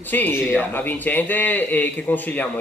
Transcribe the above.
Sì, avvincente, e che consigliamo.